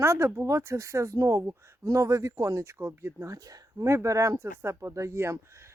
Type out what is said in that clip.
Треба було це все знову в нове віконечко об'єднати. Ми беремо це все, подаємо.